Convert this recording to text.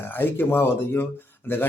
ஐக்கியமாவதையும் அந்த.